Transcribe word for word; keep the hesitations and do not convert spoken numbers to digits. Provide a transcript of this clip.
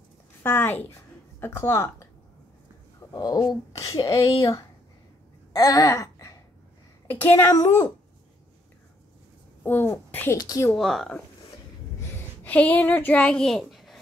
Five o'clock. Okay. Uh, I cannot move. We'll pick you up. Hey, Ender Dragon.